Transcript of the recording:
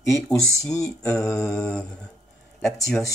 Et aussi l'activation.